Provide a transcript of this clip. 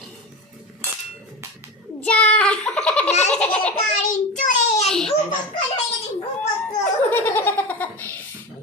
যা। লাস্টে গেল কারেন্ট চলে আর গুপক্কর হয়ে গেছে, গুপক্কর।